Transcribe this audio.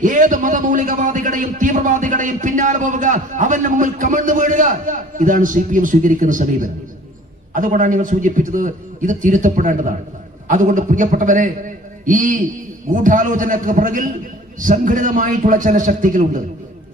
ഏത് മതമൗലികവാദികളെയും തീവ്രവാദികളെയും പിന്നാലെ പോവുക, അവന്റെ മുമ്പിൽ കമിഴ്ന്നു വീഴുക, ഇതാണ് CPM സ്വീകരിക്കുന്ന സമീപനം. അതുകൊണ്ടാണ് നിങ്ങൾ സൂചിപ്പിച്ചത്, ഇത് തിരുത്തപ്പെടേണ്ടതാണ്. അതുകൊണ്ട് പ്രിയപ്പെട്ടവരെ, ഈ ഗൂഢാലോചനക്ക് പിറകിൽ സംഘടിതമായിട്ടുള്ള ചില ശക്തികളുണ്ട്.